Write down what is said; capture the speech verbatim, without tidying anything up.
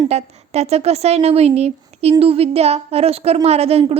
म्हणतात, त्याचं कसं आहे ना वहिनी, इंदू विद्या अरोस्कर महाराजांकडून.